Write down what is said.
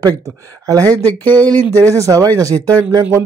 A la gente, ¿qué le interesa esa vaina? Si están en plan con